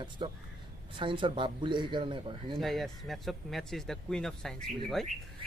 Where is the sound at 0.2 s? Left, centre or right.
Right.